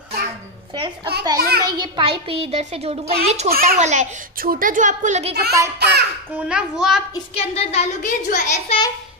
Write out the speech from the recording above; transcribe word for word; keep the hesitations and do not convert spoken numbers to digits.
Friends अब पहले मैं ये पाइप इधर से जोड़ूंगा। ये छोटा वाला है, छोटा जो आपको लगेगा पाइप का कोना वो आप इसके अंदर डालोगे, जो ऐसा है।